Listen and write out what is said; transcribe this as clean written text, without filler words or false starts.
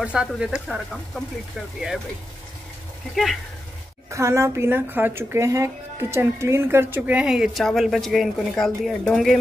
और 7 बजे तक सारा काम कंप्लीट कर दिया है भाई, ठीक है। खाना पीना खा चुके हैं, किचन क्लीन कर चुके हैं। ये चावल बच गए, इनको निकाल दिया है डोंगे।